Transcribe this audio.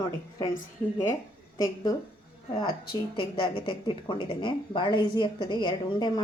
ನೋಡಿ ಫ್ರೆಂಡ್ಸ್, ಹೀಗೆ ತೆಗೆದು ಹಚ್ಚಿ ತೆಗೆದಾಗೆ ತೆಗೆದಿಟ್ಕೊಂಡಿದ್ದೇನೆ. ಭಾಳ ಈಸಿ ಆಗ್ತದೆ. ಎರಡು ಉಂಡೆ.